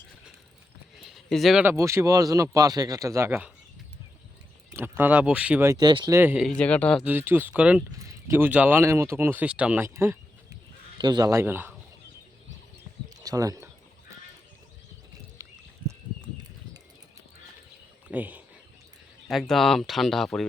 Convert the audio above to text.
এই জায়গাটা বসি পাওয়ার জন্য পারফেক্ট একটা জায়গা। আপনারা বসি বাইতে আসলে এই জায়গাটা যদি চুজ করেন, কেউ জ্বালানোর মতো কোনো সিস্টেম নাই। হ্যাঁ, কেউ জ্বালাইবে না। চলেন, এই একদম ঠান্ডা পরিবেশ।